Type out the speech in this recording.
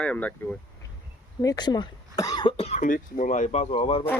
એમ નાખ્યું હોય. મિક્સમાં. મિક્સમાં એ પાછો હવારમાં.